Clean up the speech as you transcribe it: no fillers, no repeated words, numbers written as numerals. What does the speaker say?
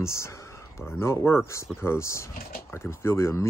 But I know it works because I can feel the immediate.